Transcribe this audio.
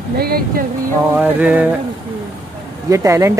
और ये टैलेंट।